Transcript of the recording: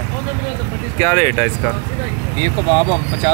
क्या रेट है इसका? ये कबाब हम 50।